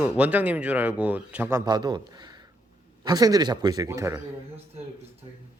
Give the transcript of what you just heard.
원장님인 줄 알고 잠깐 봐도 학생들이 잡고 있어요, 기타를. 원장님이랑 헤어스타일이 비슷하긴.